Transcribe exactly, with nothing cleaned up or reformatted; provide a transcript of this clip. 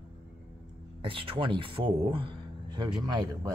That's twenty-four. So if you made it, well,